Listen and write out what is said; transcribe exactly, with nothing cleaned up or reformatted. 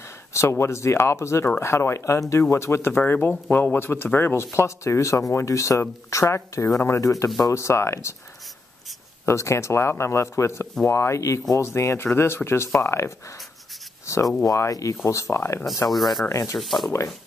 So what is the opposite, or how do I undo what's with the variable? Well, what's with the variable is plus two, so I'm going to subtract two, and I'm going to do it to both sides. Those cancel out, and I'm left with y equals the answer to this, which is five. So y equals five. That's how we write our answers, by the way.